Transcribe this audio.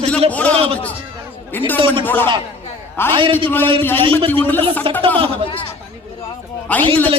போர்டா வந்துச்சு, என்டோமெண்ட் போர்டா. 1951 சட்டமாக வந்துச்சு. 5 லட்சம்.